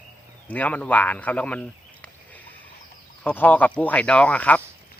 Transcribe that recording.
เนื้อมันหวานครับ แล้วมัน พอๆกับปูไข่ดองอะครับ